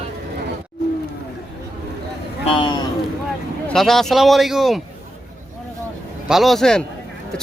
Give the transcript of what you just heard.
চাচা আসসালামু আলাইকুম, ভালো আছেন?